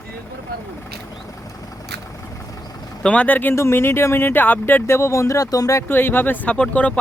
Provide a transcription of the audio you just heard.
তোমাদের কিন্তু মিনিটে মিনিটে আপডেট দেবো বন্ধুরা, তোমরা একটু এইভাবে সাপোর্ট করো।